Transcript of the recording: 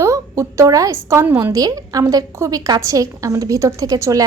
Uttara ISKCON মন্দির আমাদের খুবই কাছে, আমাদের ভিতর থেকে চলে।